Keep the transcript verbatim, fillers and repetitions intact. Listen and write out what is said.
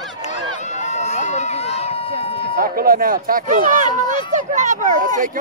Tackle her now, tackle. Come on, Melissa, grab her. That's it.